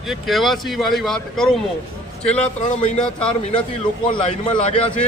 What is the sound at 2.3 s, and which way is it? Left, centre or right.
Speech, left.